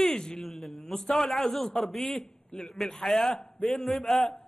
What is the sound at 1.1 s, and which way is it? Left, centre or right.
A man's voice, centre.